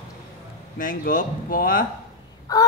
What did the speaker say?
Mango ពណ៌។